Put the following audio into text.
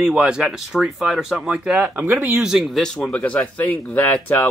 Pennywise got in a street fight or something like that. I'm going to be using this one because I think that